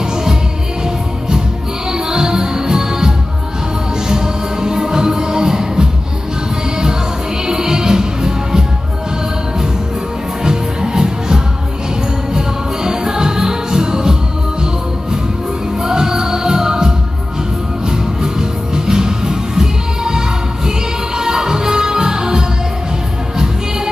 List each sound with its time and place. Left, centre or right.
1.9 s music: right
7.4 s music: right
10.4 s music: right
15.8 s music: centre